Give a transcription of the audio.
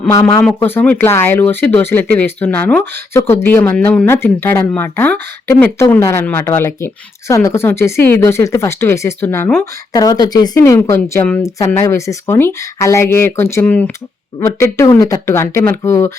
మా మామ కోసం ఇట్లా ఆయిల్ పోసి దోశలు అయితే వేస్తున్నాను. సో కొద్దిగా మందం ఉన్నా తింటాడనమాట, అంటే మెత్తగా ఉండాలన్నమాట వాళ్ళకి. సో అందుకోసం వచ్చేసి దోశలు అయితే ఫస్ట్ వేసేస్తున్నాను. తర్వాత వచ్చేసి మేము కొంచెం సన్నగా వేసేసుకొని అలాగే కొంచెం ఒట్టెట్టు ఉండేటట్టుగా, అంటే మనకు.